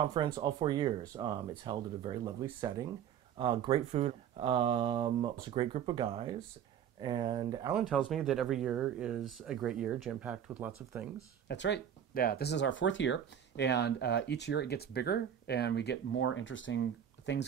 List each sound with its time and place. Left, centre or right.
0.0 s speech: centre
7.7 s speech: centre
11.4 s speech: left